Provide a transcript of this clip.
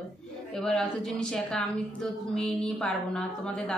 এবার অত জিনিস একা আমি তো মেয়ে নিয়ে পারবো না, তোমাদের।